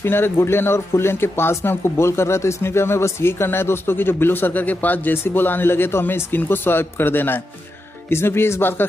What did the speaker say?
Spinner है good लेन और full लेन के पास में हमको बॉल कर रहा है, तो इसमें भी हमें बस यही करना है दोस्तों कि जो ब्लू सर्कल के पास जैसी बॉल आने लगे तो हमें स्क्रीन को स्वाइप कर देना है। इसमें भी इस बात का